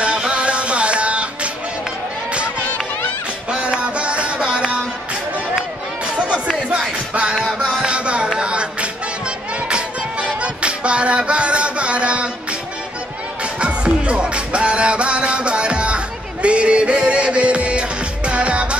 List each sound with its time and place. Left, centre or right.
0.0 s music: right
2.6 s music: left
3.4 s music: right
6.0 s chatter: right
7.2 s music: right
13.4 s music: right